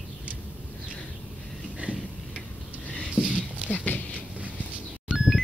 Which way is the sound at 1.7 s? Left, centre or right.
Right.